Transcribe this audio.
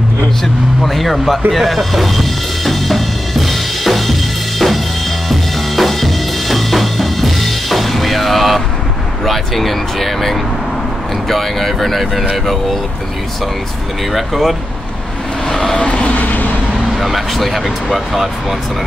You should want to hear them, but yeah. And we are writing and jamming and going over and over and over all of the new songs for the new record. And I'm actually having to work hard for once and I